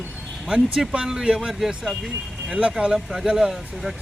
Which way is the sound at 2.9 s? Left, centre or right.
Centre.